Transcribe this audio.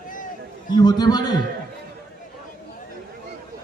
কি হতে পারে?